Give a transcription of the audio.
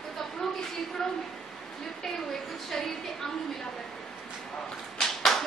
तो कपड़ों के चीथड़ों में लिपटे हुए कुछ शरीर के अंग मिला करते थे।